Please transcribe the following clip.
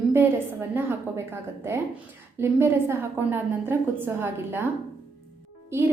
ಲಿಂಬೆ ರಸವನ್ನು ಹಾಕೋಬೇಕಾಗತ್ತೆ. ಲಿಂಬೆ ರಸ ಹಾಕೊಂಡಾದ ನಂತರ ಕುದಿಸೋ ಹಾಗಿಲ್ಲ. ಈ